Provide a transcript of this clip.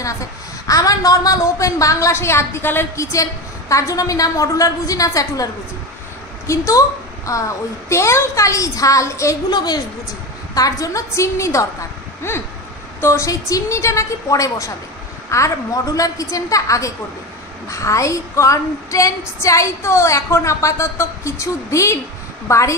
আছে। আমার normal open Bangla সেই আদ্যিকালের কিচেন, তার জন্য আমি না মডুলার বুঝি না চ্যাটুলার বুঝি, কিন্তু ওই তেল কালি ঝাল এগুলো বেশ বুঝি, তার জন্য চিমনি দরকার। তো সেই চিমনিটা নাকি পরে বসাবে আর মডুলার কিচেনটা আগে করবে। ভাই কন্টেন্ট চাই তো এখন আপাতত কিছু দিন বাড়ি।